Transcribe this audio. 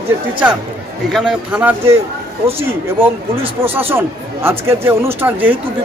যে টিচার, এখানে থানার যে ওসি এবং পুলিশ প্রশাসন, আজকের যে অনুষ্ঠান যেহেতু।